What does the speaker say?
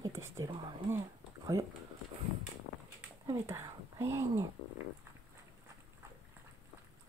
けてしてるもんね。早っ。食べたの早いね。